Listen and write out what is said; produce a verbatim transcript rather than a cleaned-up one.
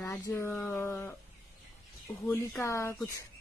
आज होली का कुछ।